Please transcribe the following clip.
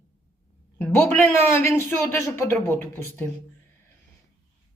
Бо, блін, він всю одежу під роботу пустив.